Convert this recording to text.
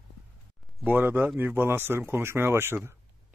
Bu arada New Balance'larım konuşmaya başladı.